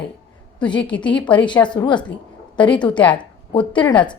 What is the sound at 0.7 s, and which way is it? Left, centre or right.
A woman's voice, centre.